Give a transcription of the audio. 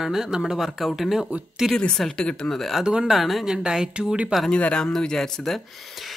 നമ്മുടെ വർക്കൗട്ടിന് ഒത്തിരി റിസൾട്ട് കിട്ടുന്നത്. അതുകൊണ്ടാണ് ഞാൻ ഡയറ്റ് കൂടി പറഞ്ഞു തരാമെന്ന് വിചാരിച്ചത്.